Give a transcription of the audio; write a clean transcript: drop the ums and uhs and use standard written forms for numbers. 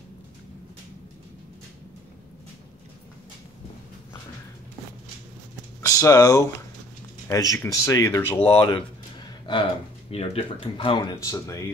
So, as you can see, there's a lot of you know, different components of these.